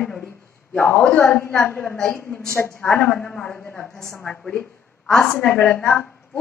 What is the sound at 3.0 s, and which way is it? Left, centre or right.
A woman's voice, centre.